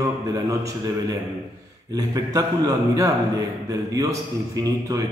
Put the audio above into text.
De la noche de Belén, el espectáculo admirable del Dios infinito y